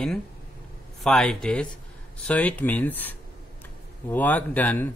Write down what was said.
In 5 days. So it means work done.